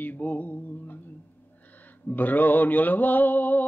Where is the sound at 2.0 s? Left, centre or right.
Left.